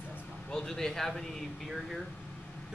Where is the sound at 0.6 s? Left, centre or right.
Centre.